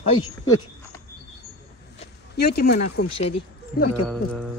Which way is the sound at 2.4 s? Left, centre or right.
Left.